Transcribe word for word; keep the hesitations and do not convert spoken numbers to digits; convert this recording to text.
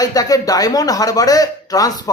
তাই তাকে diamond হারবারে transfer.